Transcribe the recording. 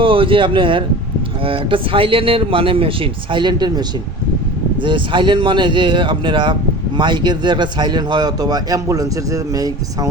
ওই যে আপনার একটা সাইলেন্টের মানে মেশিন, সাইলেন্টের মেশিন, যে সাইলেন্ট মানে যে আপনারা মাইকের যে একটা সাইলেন্ট হয় অথবা অ্যাম্বুলেন্সের যে মাইক।